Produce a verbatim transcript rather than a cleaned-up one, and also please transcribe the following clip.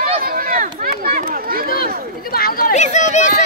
Bisu.